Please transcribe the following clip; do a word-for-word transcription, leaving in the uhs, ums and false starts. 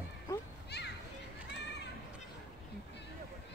응?